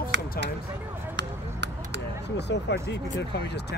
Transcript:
Sometimes. Yeah, she was so far deep, you could have probably just tapped.